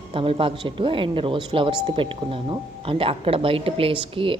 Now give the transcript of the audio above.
తమలపాకు చెట్టు and rose ఫ్లవర్స్ది పెట్టుకున్నాను. అంటే అక్కడ బయట ప్లేస్కి.